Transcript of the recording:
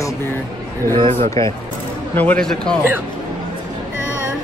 Beer. It is? Okay. No, what is it called?